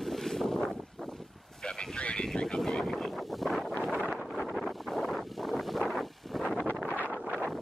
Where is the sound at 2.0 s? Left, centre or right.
Left.